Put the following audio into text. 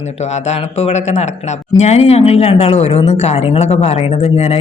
കേട്ടോ. അതാണ് ഇപ്പോൾ ഇവിടെയൊക്കെ നടക്കണത്. ഞങ്ങൾ രണ്ടാളും ഓരോന്നും കാര്യങ്ങളൊക്കെ പറയണത് ഇങ്ങനെ.